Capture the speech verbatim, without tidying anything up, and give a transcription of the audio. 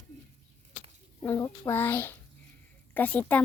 มาลูกไว้ กสิตำ.